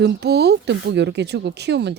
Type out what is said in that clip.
듬뿍 듬뿍 이렇게 주고 키우면.